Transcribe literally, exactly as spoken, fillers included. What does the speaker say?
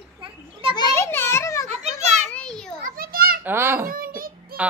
ആ.